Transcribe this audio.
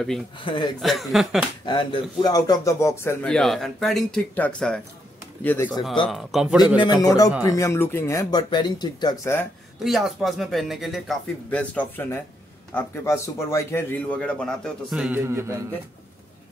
Exactly, and पूरा out of the box helmet है and padding ठीक ठाक सा है, ये देख सकते हो। दिखने में no doubt premium looking है, बट पैडिंग ठीक ठाक सा है, तो ये आसपास में पहनने के लिए काफी बेस्ट ऑप्शन है। आपके पास सुपर बाइक है, रील वगैरह बनाते हो तो सही है ये पहन के।